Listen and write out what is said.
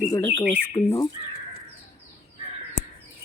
ఇది కూడా కోసుకుందాం.